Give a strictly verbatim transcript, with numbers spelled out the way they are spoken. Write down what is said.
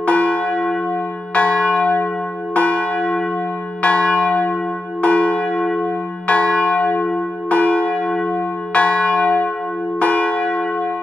(no speech)